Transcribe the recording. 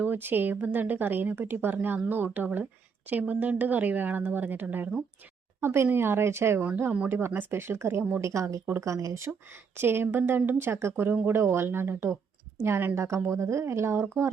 ചേമ്പും തണ്ട് കറീനെ പറ്റി പറഞ്ഞ അന്ന് തൊട്ട് അവൾ ചേമ്പും തണ്ട് കറി വേണമെന്ന് പറഞ്ഞിട്ടുണ്ടായിരുന്നു. അപ്പോൾ ഇന്ന് ഞായറാഴ്ച ആയതുകൊണ്ട് അമ്മൂട്ടി പറഞ്ഞ സ്പെഷ്യൽ കറി അമ്മൂട്ടിക്ക് ആക്കി കൊടുക്കാമെന്ന് വിചാരിച്ചു. ചേമ്പും തണ്ടും ചക്കക്കുരുവും കൂടെ ഓലനാണ് കേട്ടോ ഞാൻ ഉണ്ടാക്കാൻ പോകുന്നത്. എല്ലാവർക്കും.